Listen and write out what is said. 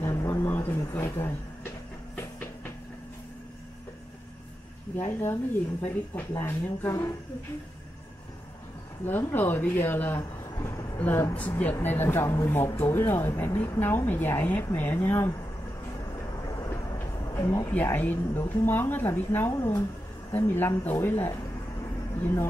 Làm one more cho mẹ coi coi. Gái lớn cái gì cũng phải biết tập làm nha không con? Lớn rồi, bây giờ là sinh nhật này là tròn 11 tuổi rồi, phải biết nấu, mẹ dạy hết mẹ nha không? Mốt dạy đủ thứ món hết là biết nấu luôn. Tới 15 tuổi là you know.